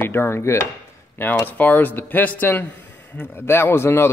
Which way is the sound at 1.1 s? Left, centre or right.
Left.